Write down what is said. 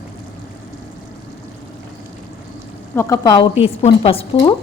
ఒక పావు tea spoon పసుపు.